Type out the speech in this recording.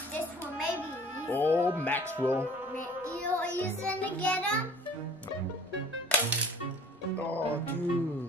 This one maybe. Oh, Maxwell. You gonna get him? Oh, dude.